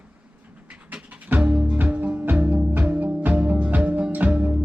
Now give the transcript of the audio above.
(no speech)